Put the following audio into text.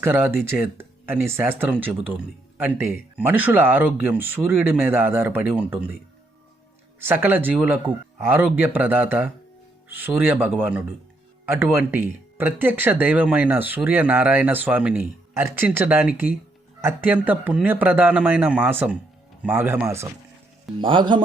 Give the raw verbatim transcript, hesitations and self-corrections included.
భాస్కరాదిచేత్ అని శాస్త్రం చెబుతోంది. అంటే మనుషుల ఆరోగ్యం సూర్యుడి మీద ఆధారపడి ఉంటుంది. సకల జీవులకు ఆరోగ్య ప్రదాత సూర్య భగవానుడు. అటువంటి ప్రత్యక్ష దైవమైన సూర్యనారాయణ స్వామిని అర్చించడానికి అత్యంత పుణ్యప్రధానమైన మాసం మాఘమాసం. మాఘ.